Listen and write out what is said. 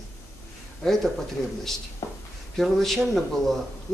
А эта потребность первоначально была.